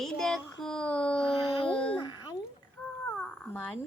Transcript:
এই দেখো। মান।